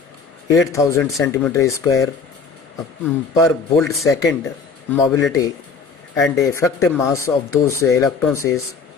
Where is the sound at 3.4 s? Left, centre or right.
Centre.